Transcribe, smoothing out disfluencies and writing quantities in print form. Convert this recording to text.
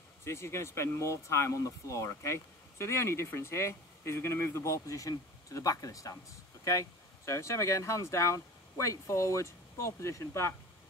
So this is going to spend more time on the floor, okay? So the only difference here is we're going to move the ball position to the back of the stance, okay? So same again, hands down, weight forward, ball position back.